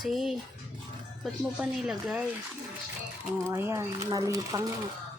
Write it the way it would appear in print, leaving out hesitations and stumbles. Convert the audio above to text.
Ba't mo pa nilagay? Oh, ayan. Mali pa nga.